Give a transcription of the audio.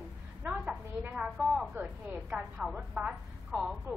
นอกจากนี้นะคะก็เกิดเหตุการเผารถบัสของกลุ่ม